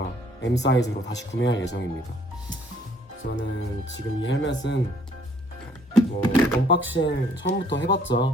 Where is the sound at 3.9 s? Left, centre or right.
Left.